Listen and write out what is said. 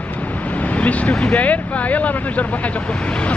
اللي شفتو كي داير. فيلا نروحو نجربوا حاجة أخرى.